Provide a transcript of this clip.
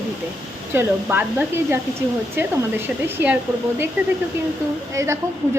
দিতে। চলো বাদ বাকি যা কিছু হচ্ছে তোমাদের সাথে শেয়ার করব, দেখতে থেকো কিন্তু। এই দেখো পুজো।